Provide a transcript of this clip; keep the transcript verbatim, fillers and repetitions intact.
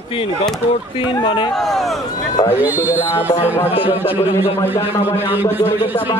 तिन गलकोट तिन भने यति बेला बल खसेको छ गुल्मीको मैदानमा भने अङ्क जोडेको छ।